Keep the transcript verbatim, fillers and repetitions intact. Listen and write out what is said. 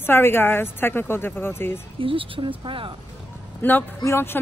Sorry guys, technical difficulties. You just trim this part out. Nope, we don't trim.